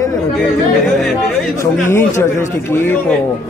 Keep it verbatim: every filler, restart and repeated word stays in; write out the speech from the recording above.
De repente son hinchas de este equipo.